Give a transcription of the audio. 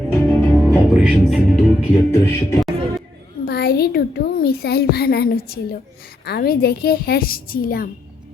Operation सिंदूर की अदृश्यता। বাইরে দুটো মিসাইল বানানো ছিল, আমি দেখে হাসছিলাম।